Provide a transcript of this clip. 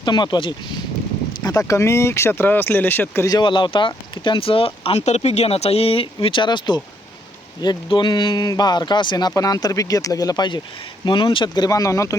महत्त्वाची. आता कमी क्षेत्र असलेले शेतकरी जेव्हा लावता की त्यांचं आंतरपीक घेण्याचाही विचार असतो. एक दोन बहार का असेना, पण आंतरपीक घेतलं गेलं पाहिजे. म्हणून शेतकरी बांधवांना तुम्ही.